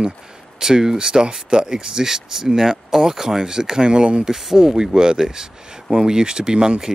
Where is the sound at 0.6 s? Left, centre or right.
Centre.